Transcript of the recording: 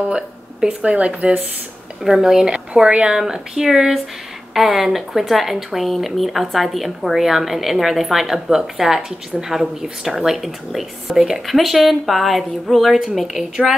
Basically, like, this Vermilion Emporium appears, and Quinta and Twain meet outside the Emporium, and in there they find a book that teaches them how to weave starlight into lace. They get commissioned by the ruler to make a dress.